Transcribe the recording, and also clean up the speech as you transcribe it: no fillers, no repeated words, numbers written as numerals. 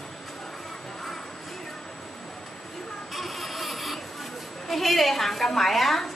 希希你行咁埋啊！